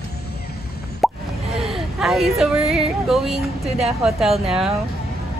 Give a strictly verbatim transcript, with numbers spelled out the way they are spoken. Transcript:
Hi, so we're going to the hotel now.